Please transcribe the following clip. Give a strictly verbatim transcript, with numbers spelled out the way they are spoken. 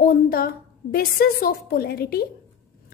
On the basis of polarity.